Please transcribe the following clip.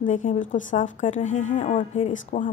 देखें बिल्कुल साफ़ कर रहे हैं और फिर इसको हम।